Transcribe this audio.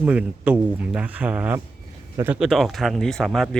หมื่นตูมนะครับ แล้วถ้าเกิดจะออกทางนี้สามารถ